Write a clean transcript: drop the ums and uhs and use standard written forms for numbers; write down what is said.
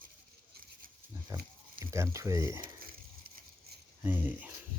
นะครับเป็นการช่วย ให้